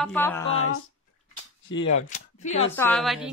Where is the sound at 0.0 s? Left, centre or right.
Centre.